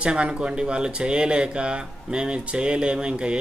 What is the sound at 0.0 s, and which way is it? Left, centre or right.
Speech, centre.